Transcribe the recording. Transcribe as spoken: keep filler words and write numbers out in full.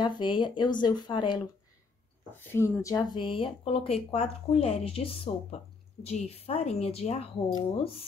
Aveia, eu usei o farelo fino de aveia, coloquei quatro colheres de sopa de farinha de arroz.